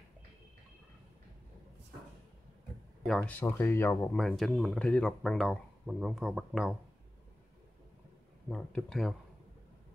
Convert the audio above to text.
Rồi sau khi vào một màn chính mình có thể thiết lập ban đầu, mình bấm vào bắt đầu. Rồi tiếp theo.